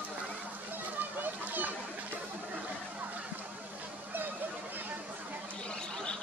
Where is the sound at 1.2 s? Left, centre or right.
Right.